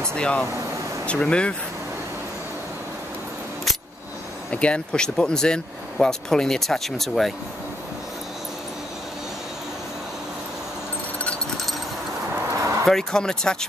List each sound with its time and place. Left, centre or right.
0.1 s speech: centre
4.5 s speech: centre
12.5 s a sound: right
12.8 s speech: centre